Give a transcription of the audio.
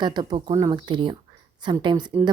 போக்கும்னு நமக்கு தெரியும். சம்டைம்ஸ் இந்த.